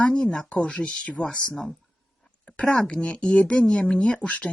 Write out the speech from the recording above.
Ani na korzyść własną. Pragnie jedynie mnie.